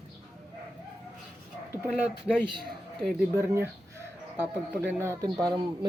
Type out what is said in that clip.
Ito pala guys, teddy bear niya. Papagpagan natin para may